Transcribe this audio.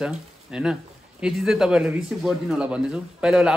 होइन। यति चाहिँ तपाईँहरूले रिसिभ गरिदिनु होला भन्दैछु। पहिला पहिला।